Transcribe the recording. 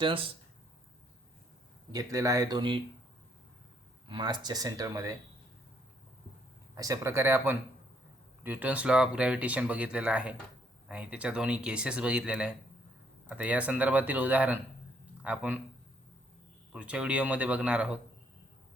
Distance घेतलेला आहे दोन्ही मासच्या सेंटरमध्ये. अशा प्रकारे आपण Newton's law of gravitation बघितलेलं आहे आणि त्याच्या दोन्ही केसेस बघितलेल्या आहेत. आता या संदर्भातील उदाहरण आपण पुढच्या व्हिडिओमध्ये बघणार आहोत.